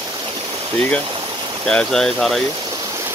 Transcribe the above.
ठीक है, कैसा है सारा ये।